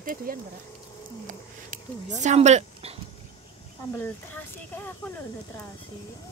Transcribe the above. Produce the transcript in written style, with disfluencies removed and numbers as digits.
Doyan ora? Sambel. Sambel terasi kayak aku lho, terasi.